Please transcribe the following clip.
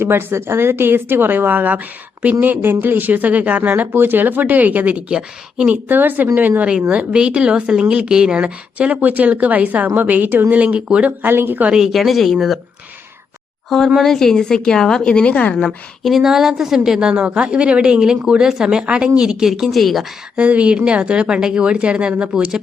Buds, അതായത് taste കുറവാകാം. പിന്നെ dental ഇഷ്യൂസൊക്കെ കാരണമാണ് പൂച്ചകൾ ഫുഡ് കഴിക്കാതിരിക്കുക. ഇനി തേർഡ് സിംറ്റം എന്ന് പറയുന്നത് വെയിറ്റ് ലോസ് അല്ലെങ്കിൽ ഗെയിൻ ആണ്. ചില പൂച്ചകൾക്ക് വയസ്സാകുമ്പോൾ വെയിറ്റ് ഒന്നില്ലെങ്കിൽ കൂടും, അല്ലെങ്കിൽ കുറയുകയാണ് ചെയ്യുന്നത്. ഹോർമോണൽ ചേഞ്ചസ് ഒക്കെ ആവാം ഇതിന് കാരണം. ഇനി നാലാമത്തെ സിംറ്റം എന്താണെന്ന് നോക്കാം. ഇവരെവിടെയെങ്കിലും കൂടുതൽ സമയം അടങ്ങിയിരിക്കുകയായിരിക്കും ചെയ്യുക. അതായത് വീടിൻ്റെ അകത്തൂടെ പണ്ടൊക്കെ ഓടിച്ചാടി നടന്ന പൂച്ച.